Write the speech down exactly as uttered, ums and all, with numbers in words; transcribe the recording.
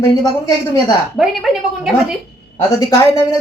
बहिणी बघून घ्या की तुम्ही आता. बहिणी बहिणी बघून घ्या माझी. आता ती काय नवीन.